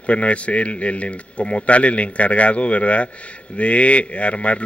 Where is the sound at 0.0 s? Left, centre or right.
Left.